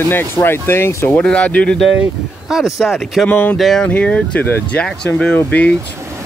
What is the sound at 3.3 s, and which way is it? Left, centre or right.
Speech, left.